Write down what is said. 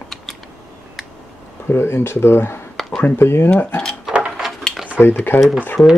Put it into the crimper unit, feed the cable through.